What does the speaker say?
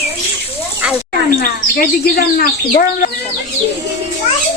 না।